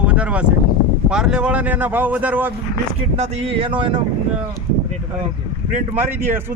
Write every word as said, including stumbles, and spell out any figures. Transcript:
વધારવા છે. પાર્લેવાળાને એના ભાવ વધારવા બિસ્કિટના, તો એ એનો એનો પ્રિન્ટ મારી દે.